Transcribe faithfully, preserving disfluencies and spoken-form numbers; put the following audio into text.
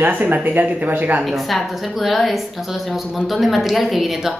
El material que te va llegando. Exacto, ser curador es, nosotros tenemos un montón de material que viene de todas